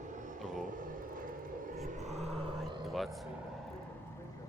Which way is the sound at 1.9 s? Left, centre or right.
Right.